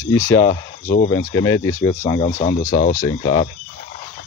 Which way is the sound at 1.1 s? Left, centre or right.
Centre.